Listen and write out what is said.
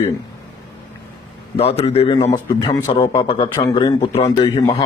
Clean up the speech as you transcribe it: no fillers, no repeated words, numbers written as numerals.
దాత్రిదేవి నమస్తుభ్యం సర్వపాపకక్షాంగ్రీం పుత్రాన్ దేహి మహా.